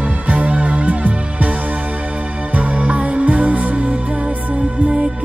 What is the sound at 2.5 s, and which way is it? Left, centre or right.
Music, right.